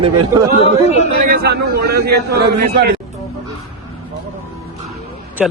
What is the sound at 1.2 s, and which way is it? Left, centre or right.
A man's voice, right.